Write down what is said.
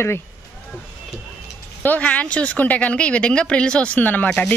So hand చూసుకుంటే కనుక ఈ విధంగా ప్రిల్స్ వస్తుంది అనమాట.